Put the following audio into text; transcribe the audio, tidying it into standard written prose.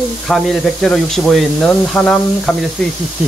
감일 백제로 65에 있는 하남 감일 스위시티.